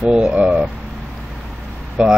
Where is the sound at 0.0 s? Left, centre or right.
Centre.